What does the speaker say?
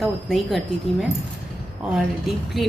था उतना ही करती थी मैं। और डीप क्लीन।